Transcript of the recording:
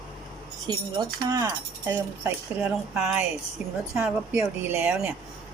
ชิมรสชาติเติมใส่เกลือลงไป ชิมรสชาติว่าเปรี้ยวดีแล้วเนี่ย